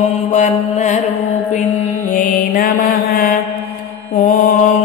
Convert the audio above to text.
वर्णरूपिण्यै नमः। ॐ।